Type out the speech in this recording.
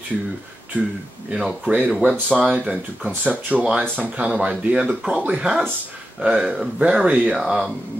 To create a website and to conceptualize some kind of idea that probably has a very